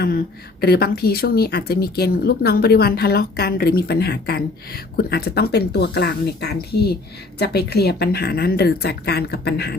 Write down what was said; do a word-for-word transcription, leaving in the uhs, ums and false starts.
ำหรือบางทีช่วงนี้อาจจะมีเกณฑ์ลูกน้องบริวารทะเลาะกันหรือมีปัญหากัน คุณอาจจะต้องเป็นตัวกลางในการที่จะไปเคลียร์ปัญหานั้น หรือจัดการกับปัญหา